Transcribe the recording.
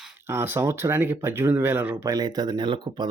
సంవత్సరానికి 18,000 రూపాయలు అవుతుంది, నెలకు.